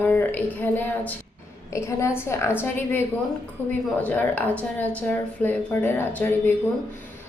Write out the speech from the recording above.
আর এখানে আছে আচারি বেগুন, খুবই মজার আচার আচার ফ্লেভারের আচারি বেগুন।